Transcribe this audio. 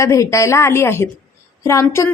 भेटायला आली आहेत. रामचंद्र.